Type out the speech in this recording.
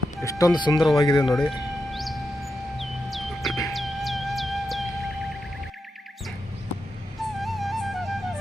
ಎಷ್ಟೊಂದು ಸುಂದರವಾಗಿದೆ ನೋಡಿ.